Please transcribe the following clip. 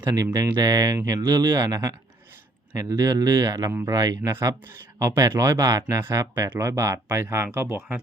สนิมแดงๆ เห็นเรื่อๆนะฮะ เห็นเลื่อๆลำไรนะครับ เอา 800 บาทนะครับ 800 บาท ปลายทางก็บวก